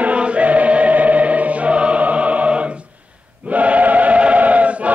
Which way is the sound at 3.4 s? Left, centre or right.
Right.